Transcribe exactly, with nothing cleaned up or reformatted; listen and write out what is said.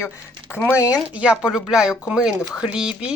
Кмин, я полюбляю кмин в хлібі.